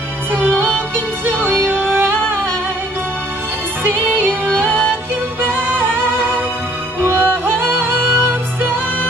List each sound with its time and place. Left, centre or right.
0.3 s music: right
3.8 s music: right
7.0 s music: right